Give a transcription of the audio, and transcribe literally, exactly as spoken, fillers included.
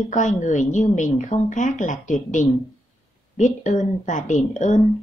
Coi người như mình không khác là tuyệt đỉnh. Biết ơn và đền ơn.